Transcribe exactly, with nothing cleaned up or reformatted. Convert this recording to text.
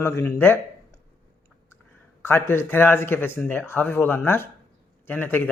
Gününde kalpleri terazi kefesinde hafif olanlar cennete gider.